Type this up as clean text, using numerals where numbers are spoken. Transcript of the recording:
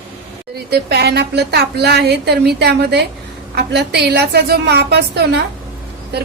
तर इथे पॅन आपलं तापलं आहे, तर मी त्यामध्ये आपला तेलाचा जो माप असतो ना, तर